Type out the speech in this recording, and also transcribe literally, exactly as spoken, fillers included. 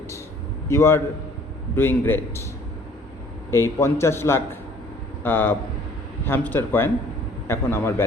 You are doing great. এই পঞ্চাশ lakh hamster coin এখন আমার।